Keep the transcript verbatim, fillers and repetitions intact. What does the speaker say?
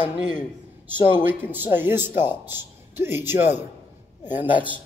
New, so we can say his thoughts to each other. And that's